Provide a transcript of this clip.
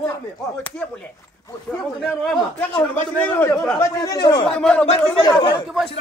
Você, mulher. Você, mulher. Pega, Rony, bate nele, Rony. Bate nele, Rony. Bate nele, Rony.